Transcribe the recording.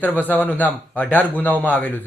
વસાવાનું નામ 18 ગુનાઓમાં આવેલું છે.